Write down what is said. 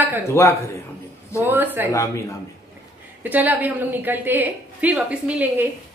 करो। दुआ करें हमें। बहुत सारी। आमीन आमीन। तो चलो, अभी हम लोग निकलते हैं, फिर वापस मिलेंगे।